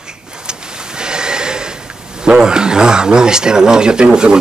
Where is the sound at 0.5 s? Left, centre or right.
Centre.